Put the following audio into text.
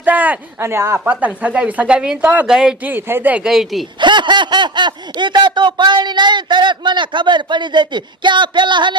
પતંગ. અને આ પતંગ સગાવી સગાવીને તો ગઈઠી થઈ જાય ગઈઠી. ઈ તો તું પાણી નહીં, તરત મને ખબર પડી જતી કે આ પેલા હને.